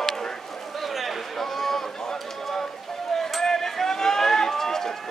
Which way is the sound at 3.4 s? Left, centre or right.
Centre.